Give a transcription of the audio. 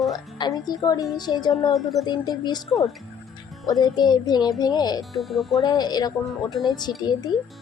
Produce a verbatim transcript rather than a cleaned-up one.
আমি কি করি, সেই জন্য দুটো তিনটে বিস্কুট ওদেরকে ভেঙে ভেঙে টুকরো করে এরকম উঠোনে ছিটিয়ে দিই।